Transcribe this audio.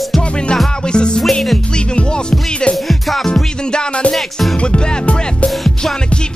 Touring the highways of Sweden, leaving walls bleeding, cops breathing down our necks with bad breath, trying to keep.